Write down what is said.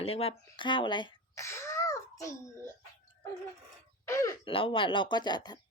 เรียกว่าข้าวอะไร ข้าวจี่ แล้วเราก็จะ